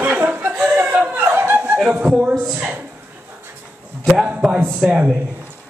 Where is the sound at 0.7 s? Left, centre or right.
Right.